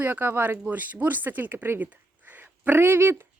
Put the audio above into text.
Яка варить борщ. Борщ — це тільки привід. Привід.